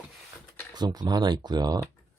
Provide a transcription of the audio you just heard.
구성품 하나 있고요.